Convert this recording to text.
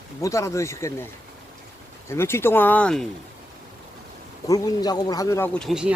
못 알아들으셨겠네. 며칠 동안 골분 작업을 하느라고 정신이.